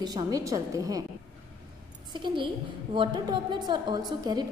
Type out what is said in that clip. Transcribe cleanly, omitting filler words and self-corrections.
दिशा में चलते हैं। Secondly, water droplets are also carried.